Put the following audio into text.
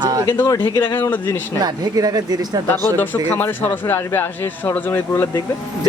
কিন্তু কোনো ঢেকে রাখার কোনো জিনিস নাই। না, ঢেকে রাখার জিনিস না। তারপর দর্শক খামারে সরাসরি আসবে, আসে সরজমিনে গরুগুলো দেখবে।